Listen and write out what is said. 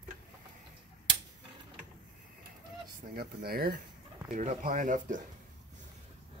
This thing up in the air, get it up high enough to